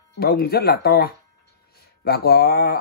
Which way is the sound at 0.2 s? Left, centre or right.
Left.